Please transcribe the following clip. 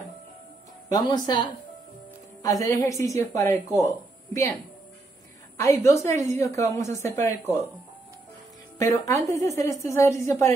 Vamos a hacer ejercicios para el codo. Bien, hay dos ejercicios que vamos a hacer para el codo. Pero antes de hacer estos ejercicios para